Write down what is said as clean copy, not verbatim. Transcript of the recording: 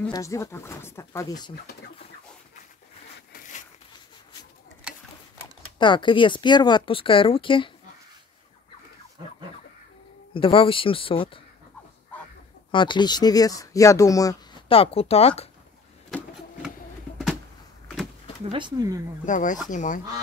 Подожди, вот так вот повесим. Так, и вес первого, отпускай руки. 2800. Отличный вес, я думаю. Так, вот так. Давай снимем его. Давай, снимай.